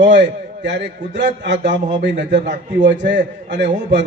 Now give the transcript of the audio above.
હોય ત્યારે કુદરત આ ગામ હોમી નજર રાખતી હોય છે. અને હું.